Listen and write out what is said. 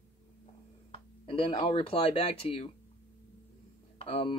And then I'll reply back to you.